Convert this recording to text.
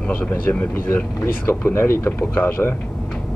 Może będziemy blisko płynęli, to pokażę.